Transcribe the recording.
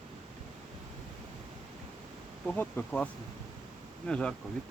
Погодка класна, не жарко, вітер.